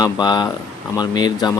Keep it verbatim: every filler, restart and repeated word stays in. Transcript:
বা আমার মেয়ের জামা।